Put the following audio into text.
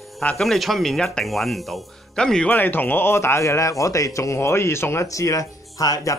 啊，咁你出面一定揾唔到。咁如果你同我 order 嘅咧，我哋仲可以送一支咧嚇日。